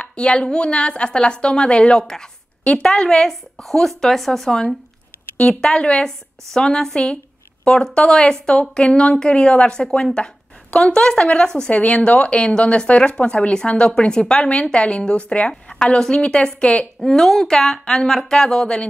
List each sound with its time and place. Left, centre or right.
0.0 s a woman's voice: left
3.3 s speech: centre
5.4 s a woman's voice: centre